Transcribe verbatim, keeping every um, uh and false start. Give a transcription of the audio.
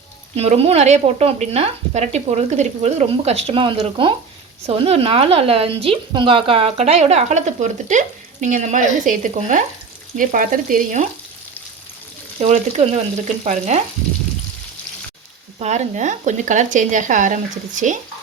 நம்ம ரொம்ப நிறைய போட்டோம் அப்படின்னா பரட்டி போடுறதுக்கு திருப்பி போடுறதுக்கு ரொம்ப கஷ்டமாக வந்துருக்கும். ஸோ வந்து ஒரு நாலு அல்ல அஞ்சு உங்கள் க கடாயோட அகலத்தை பொறுத்துட்டு நீங்கள் இந்த மாதிரி வந்து சேர்த்துக்கோங்க. இதே பார்த்தாலே தெரியும் எவ்வளோத்துக்கு வந்து வந்திருக்குன்னு பாருங்கள். பாருங்கள், கொஞ்சம் கலர் சேஞ்ச் ஆக ஆரம்பிச்சிருச்சு.